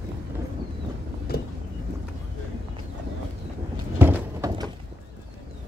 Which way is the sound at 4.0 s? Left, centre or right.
Centre.